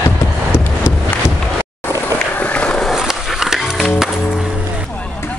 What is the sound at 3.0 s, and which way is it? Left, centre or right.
Music, centre.